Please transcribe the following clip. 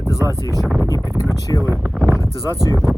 Монетизації, щоб мені підключили монетизацію.